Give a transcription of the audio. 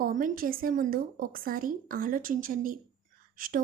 Comment చేసే ముందు ఒకసారి ఆలోచించండి.